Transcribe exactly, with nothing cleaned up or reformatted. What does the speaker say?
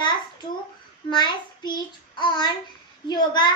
To my speech on yoga.